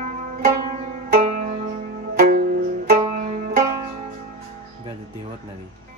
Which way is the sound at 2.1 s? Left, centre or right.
Right.